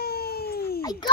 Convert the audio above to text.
I got.